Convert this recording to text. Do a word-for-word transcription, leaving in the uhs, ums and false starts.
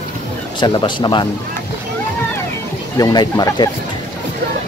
Sa labas naman yung night market.